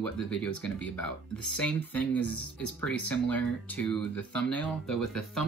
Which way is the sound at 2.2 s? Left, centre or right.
Left.